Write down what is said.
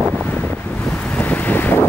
(no speech)